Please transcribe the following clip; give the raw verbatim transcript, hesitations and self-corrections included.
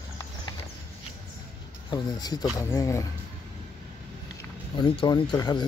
Jardincito también. Eh. Bonito, bonito el jardín.